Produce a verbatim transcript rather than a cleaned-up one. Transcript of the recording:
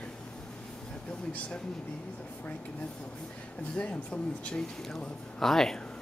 At Building seven B, the Frank Gannett Building, and today I'm filming with J T Ellett. Hi.